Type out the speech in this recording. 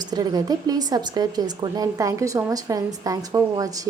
చూస్తున్నట్టుగైతే please subscribe చేసుకోండి. And thank you so much friends, thanks for watching.